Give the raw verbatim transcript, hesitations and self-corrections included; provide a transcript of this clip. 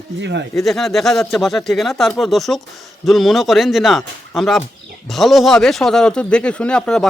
জি ভাই। এই যেখানে দেখা যাচ্ছে বাসার ঠিকানা। তারপর দর্শক যদি মনে করেন যে না, আমরা ভালোভাবে সচরাচর দেখে শুনে আপনারা।